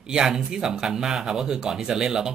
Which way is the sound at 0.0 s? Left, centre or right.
Centre.